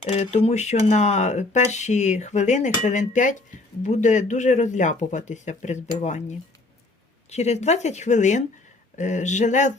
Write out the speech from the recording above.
тому що на перші хвилини, хвилин 5, буде дуже розляпуватися при збиванні. Через 20 хвилин желе.